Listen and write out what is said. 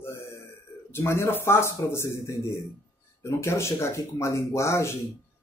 De maneira fácil para vocês entenderem. Eu não quero chegar aqui com uma linguagem.